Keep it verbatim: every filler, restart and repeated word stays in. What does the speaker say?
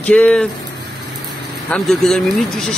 که همونطور که داریم می‌بینید جوشش.